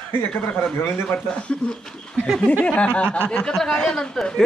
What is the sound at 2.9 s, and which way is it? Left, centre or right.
Speech, left.